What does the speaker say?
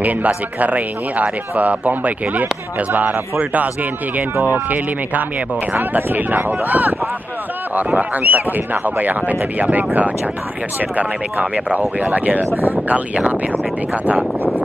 गेंदबाजी कर रहे हैं आरिफ बॉम्बे के लिए। इस बार फुल टॉस गेंद थी, गेंद को खेलने में कामयाब हो। अंत तक खेलना होगा और अंत तक खेलना होगा यहाँ पे, तभी आप एक अच्छा टारगेट सेट करने में कामयाब रहोगे। हालांकि कल यहाँ पे हमने देखा था।